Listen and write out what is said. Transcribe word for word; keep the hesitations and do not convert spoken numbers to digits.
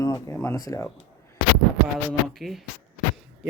നോക്കിയാൽ മനസ്സിലാവും. അപ്പോൾ അത് നോക്കി.